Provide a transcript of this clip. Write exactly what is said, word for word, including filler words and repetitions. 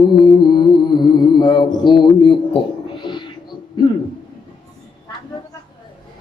مما خلق.